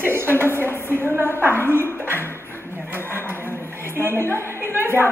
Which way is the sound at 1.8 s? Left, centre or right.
Left.